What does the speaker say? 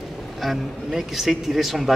Un mec qui s'est tiré son.